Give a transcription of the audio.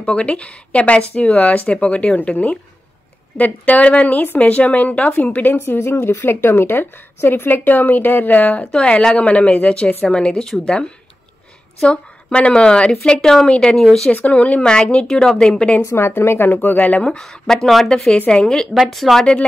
ఒకటి, capacitive step ఒకటి ఉంటుంది. The third one is measurement of impedance using reflectometer. So రిఫ్లెక్టోమీటర్తో ఎలాగ మనం మెజర్ చేస్తాం అనేది చూద్దాం. సో మనం రిఫ్లెక్టోమీటర్ని యూజ్ చేసుకుని only magnitude of the impedance మాత్రమే కనుక్కోగలము, but not the phase angle. But slotted.